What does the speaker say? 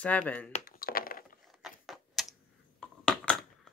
7.